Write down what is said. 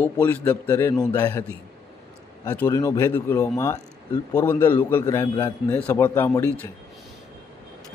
Police દફતરે નોંધાઈ હતી. આ ચોરીનો ભેદ ઉકેલવામાં પોરબંદર લોકલ ક્રાઇમ બ્રાન્ચને સફળતા મળી છે.